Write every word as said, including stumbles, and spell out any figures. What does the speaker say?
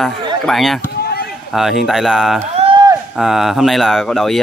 Các bạn nha. À, hiện tại là à, hôm nay là có đội.